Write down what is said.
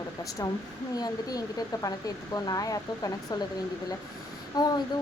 கஷ்டம். நீ வந்துட்டு என்கிட்ட இருக்க பணத்தை எடுத்துக்கோ, நான் யாருக்கும் கணக்கு சொல்ல வேண்டியதில்லை. இது.